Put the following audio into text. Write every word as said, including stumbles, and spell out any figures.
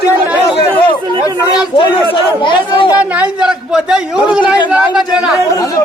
న్యాయం జరగకపోతే ఎవరికి న్యాయం జరగదా?